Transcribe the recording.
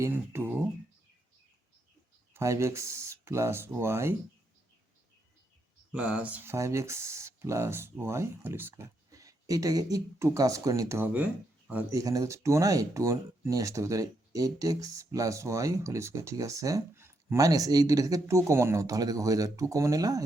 Into five x plus y plus five x plus y whole square। এইটাকে একটু কাজ করে নিতে হবে। আর এখানে তো টু নাই, টু নিয়ে আসতে হবে। তাহলে eight x plus y whole square, ঠিক আছে, মাইনাস এই দুইটা থেকে টু কমন নাও, তাহলে দেখো হয়ে যাবে। টু কমন নিলা।